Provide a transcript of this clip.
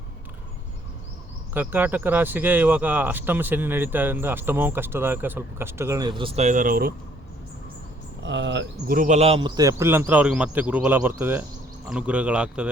ಕರ್ಕಾಟಕ ರಾಶಿಗೆ ಇವಾಗ ಅಷ್ಟಮ ಶನಿ ನಡೀತಾ ಇರೋದ್ರಿಂದ ಅಷ್ಟಮೋ ಕಷ್ಟದಾಯಕ, ಸ್ವಲ್ಪ ಕಷ್ಟಗಳನ್ನ ಎದುರಿಸ್ತಾ ಇದ್ದಾರೆ ಅವರು. ಗುರುಬಲ ಮತ್ತು ಏಪ್ರಿಲ್ ನಂತರ ಅವ್ರಿಗೆ ಮತ್ತೆ ಗುರುಬಲ ಬರ್ತದೆ, ಅನುಗ್ರಹಗಳಾಗ್ತದೆ.